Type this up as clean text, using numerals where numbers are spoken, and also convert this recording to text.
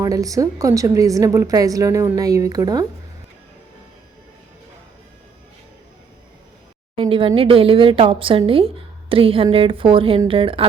Models కొంచెం reasonable ప్రైస్లోనే ఉన్నాయి ఇవి కూడా. అండ్ ఇవన్నీ daily wear tops అండి. 300, 400.